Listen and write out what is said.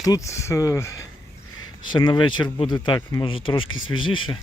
Тут ще на вечір буде так, може, трошки свіжіше.